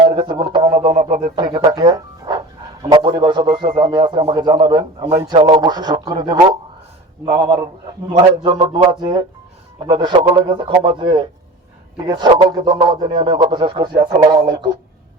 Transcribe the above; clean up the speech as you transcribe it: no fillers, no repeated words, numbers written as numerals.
মায়ের কাছে কোনো পাওনা দাওনা আপনাদের থেকে থাকে, আমার পরিবার সদস্য আছে, আমি আছি, আমাকে জানাবেন, আমরা ইনশাআল্লাহ অবশ্যই শোধ করে দেবো। না, আমার মায়ের জন্য দোয়া চেয়ে আপনাদের সকলের কাছে ক্ষমা চেয়ে, ঠিক আছে, সকলকে ধন্যবাদ জানিয়ে আমি কথা শেষ করছি। আসসালামু আলাইকুম।